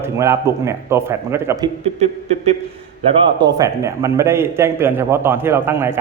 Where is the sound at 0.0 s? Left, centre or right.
Centre.